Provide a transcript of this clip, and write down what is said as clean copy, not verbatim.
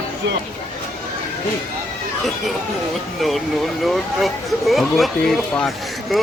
Bhagwati park.